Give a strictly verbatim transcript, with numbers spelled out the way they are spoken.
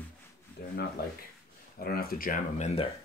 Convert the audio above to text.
They're not like, I don't have to jam them in there.